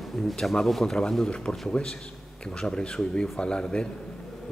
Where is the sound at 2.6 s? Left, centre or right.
Centre.